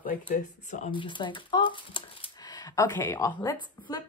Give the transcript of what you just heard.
Like this. So I'm just like, oh. Okay, y'all, let's flip.